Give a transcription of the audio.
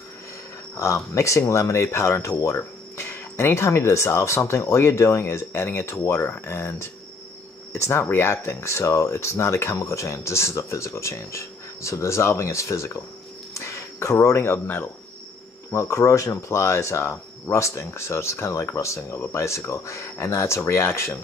Mixing lemonade powder into water. Anytime you dissolve something, all you're doing is adding it to water, and it's not reacting, so it's not a chemical change. This is a physical change. So dissolving is physical. Corroding of metal. Well, corrosion implies rusting, so it's kind of like rusting of a bicycle, and that's a reaction.